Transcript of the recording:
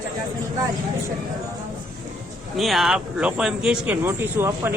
ચકાસણી બાદ શરૂ કરવામાં આવશે. નહીં, આ લોકો એમ કહે છે કે નોટિસો આપવાની.